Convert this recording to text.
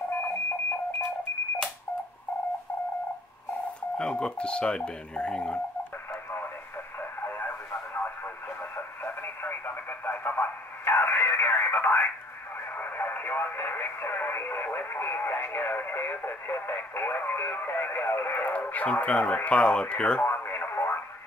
I'll go up to sideband here. Hang on. Some kind of a pile up here.